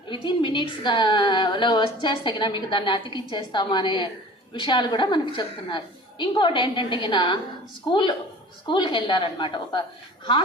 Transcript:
Within మినిట్స్లో వచ్చేస్తే గిన మీకు దాన్ని అతికిచ్చేస్తాము అనే విషయాలు కూడా మనకు చెప్తున్నారు. ఇంకోటి ఏంటంటే గిన స్కూల్కి వెళ్ళారనమాట. ఒక.